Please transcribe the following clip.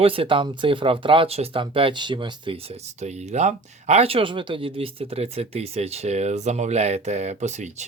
Досі там цифра втрат щось там 5 чимось тисяч стоїть, да? А чого ж ви тоді 230 тисяч замовляєте посвідчення?